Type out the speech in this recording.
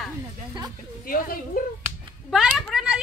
Si yo soy burro. Vaya, pero nadie.